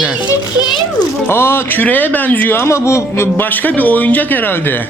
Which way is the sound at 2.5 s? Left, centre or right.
Left.